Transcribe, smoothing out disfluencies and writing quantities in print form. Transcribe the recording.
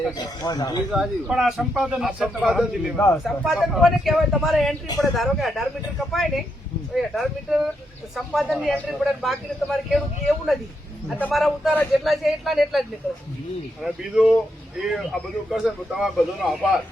પણ આ સંપાદન જ છે, તમારે સમજી લેવાનું. સંપાદન કોને કહેવાય? તમારે એન્ટ્રી પડે, ધારો કે 18 મીટર કપાય ને, તો એ 18 મીટર સંપાદનની એન્ટ્રી પડે, બાકીને તમારે ખેડૂત એવું નથી. આ તમારા ઉતારા જેટલા છે એટલા ને એટલા જ નીકળશે. અને બીજું એ આ બધું કરશે ને, તમારા બધાનો આભાર.